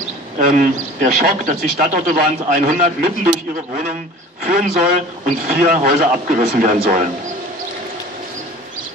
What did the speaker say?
Der Schock, dass die Stadtautobahn 100 mitten durch ihre Wohnung führen soll und 4 Häuser abgerissen werden sollen.